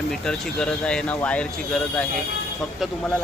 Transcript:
मीटरची गरज आहे ना वायरची गरज आहे, फक्त तुम्हाला.